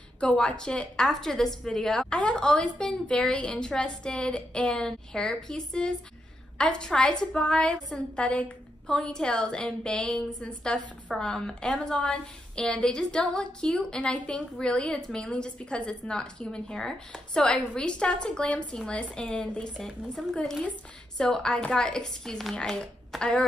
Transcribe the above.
Go watch it after this video. I have always been very interested in hair pieces. I've tried to buy synthetic ponytails and bangs and stuff from Amazon, and they just don't look cute, and I think really it's mainly just because it's not human hair. So I reached out to Glamseamless and they sent me some goodies. So I got, excuse me, I